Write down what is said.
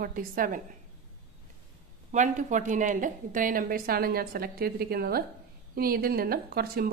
47. 1 to 49 ഇത്രയും നമ്പേഴ്സാണ് ഞാൻ select ചെയ്തിരിക്കുന്നത്. ഇനി ഇതിൽ നിന്നും കുറച്ച്.